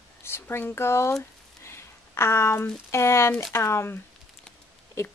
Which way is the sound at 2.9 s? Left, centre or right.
Left.